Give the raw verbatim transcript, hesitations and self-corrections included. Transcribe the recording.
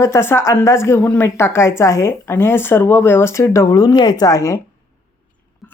तसा अंदाज घेऊन मीठ टाकायचं आहे आणि हे सर्व व्यवस्थित ढवळून घ्यायचं आहे.